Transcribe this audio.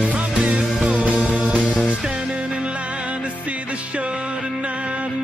From before, standing in line to see the show tonight.